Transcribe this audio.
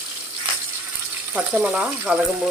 பச்சை மிளகா வதக்கும்.